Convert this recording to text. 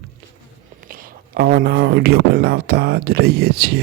આવા નવા વીડિયો આપણે લાવતા જ રહીએ છીએ.